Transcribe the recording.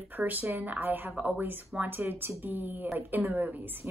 Person. I have always wanted to be like in the movies.